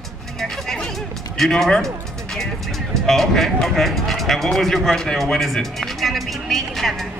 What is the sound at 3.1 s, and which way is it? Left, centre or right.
Speech, centre.